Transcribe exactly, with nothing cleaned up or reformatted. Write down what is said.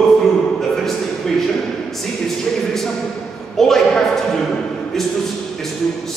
Through the first equation. See, it's really very simple. All I have to do is to, is to.